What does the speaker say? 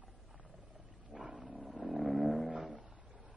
(no speech)